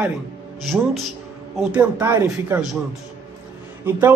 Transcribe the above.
Juntos ou tentarem ficar juntos. Então,